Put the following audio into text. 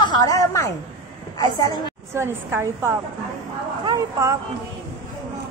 好了要卖。I selling. This one is curry puff. Curry puff.